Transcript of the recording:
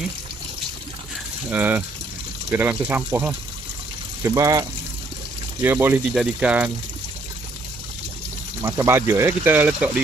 Ke dalam tersampah lah. Sebab ia boleh dijadikan macam baja ya, kita letak di.